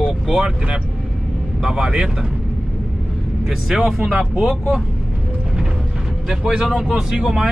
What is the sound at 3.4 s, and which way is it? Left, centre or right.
Speech, centre.